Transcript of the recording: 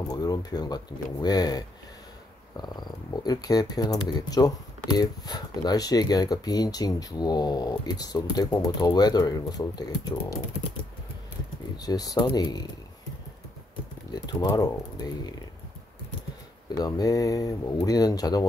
뭐 이런 표현 같은 경우에 뭐 이렇게 표현하면 되겠죠. If 날씨 얘기하니까 비인칭 주어 it 써도 되고 뭐 the weather 이런 거 써도 되겠죠. Is sunny tomorrow, 내일. 그 다음에 뭐 우리는 자전거.